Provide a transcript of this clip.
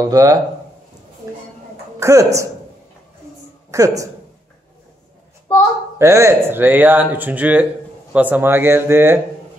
Oldu. Kıt. Kıt. Bol. Evet, Reyyan üçüncü basamağa geldi.